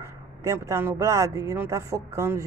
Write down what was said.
O tempo tá nublado e não tá focando.